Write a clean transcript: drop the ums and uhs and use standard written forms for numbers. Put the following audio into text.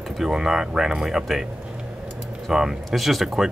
Computer will not randomly update. So it's just a quick